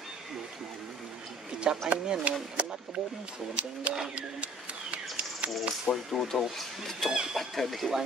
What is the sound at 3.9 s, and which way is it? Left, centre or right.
Speech, right.